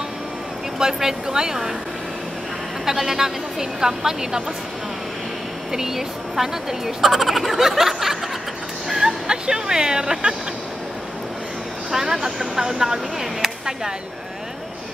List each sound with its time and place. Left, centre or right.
0.7 s speech: centre
2.8 s speech: centre
5.7 s speech: centre
11.9 s speech: centre